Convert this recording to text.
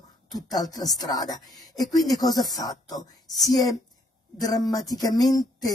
tutt'altra strada. E quindi cosa ha fatto? Si è drammaticamente